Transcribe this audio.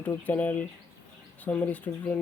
YouTube channel Samir studio.